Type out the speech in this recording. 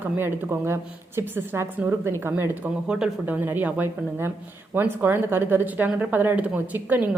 கம்மியாக எடுத்துக்கோங்க. Chips, snacks, நொறுக்கு தண்ணி கம்மியாக எடுத்துக்கோங்க. ஹோட்டல் ஃபுட்டை வந்து நிறைய அவாய்ட் பண்ணுங்கள். ஒன்ஸ் குழந்தை கரு தரிச்சிட்டாங்கன்றப்ப அதெல்லாம் எடுத்துக்கோங்க. சிக்கன் நீங்கள்.